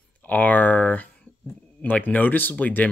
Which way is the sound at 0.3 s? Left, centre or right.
Left.